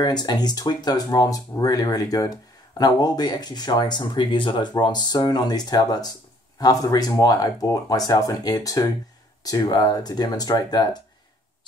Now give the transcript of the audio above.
And he's tweaked those ROMs really, really good. And I will be actually showing some previews of those ROMs soon on these tablets. Half of the reason why I bought myself an Air 2 to demonstrate that.